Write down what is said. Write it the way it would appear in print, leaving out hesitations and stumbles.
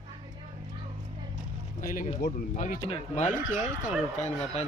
Board ఉంది. మళ్ళీ చేస్తాను పైన పైన.